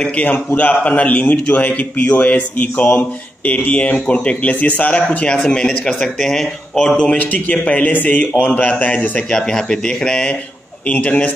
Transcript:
करके हम पूरा अपना लिमिट जो है कि POS, e-com, ATM, contactless, ये सारा कुछ यहाँ से मैनेज कर सकते हैं। और डोमेस्टिक ये पहले से ही ऑन रहता है, जैसा कि आप यहाँ पे देख रहे हैं। इंटरनेशनल।